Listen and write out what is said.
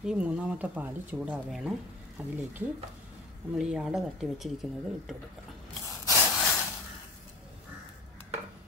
ഈ മൂന്നാമത്തെ പാല് ചൂടാവേണേ, അതിലേക്ക് നമ്മൾ ഈ അട തട്ടി വെച്ചിരിക്കുന്നത് ഇട്ട് കൊടുക്കുക.